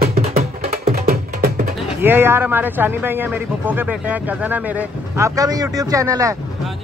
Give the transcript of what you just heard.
ये यार हमारे शानी भाई हैं, मेरी फुप्पो के बेटे हैं, कज़न है मेरे। आपका भी यूट्यूब चैनल है?